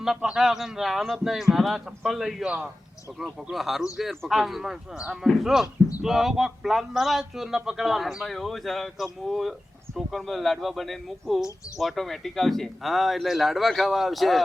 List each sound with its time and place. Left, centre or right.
0.0 s speech: centre